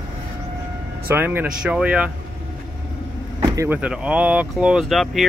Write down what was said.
So I'm going to show you it with it all closed up here.